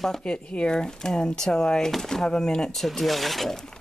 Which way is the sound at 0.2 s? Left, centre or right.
Left.